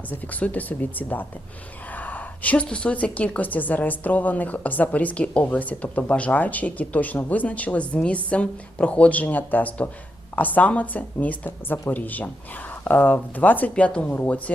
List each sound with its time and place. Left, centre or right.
0.1 s a woman's voice: centre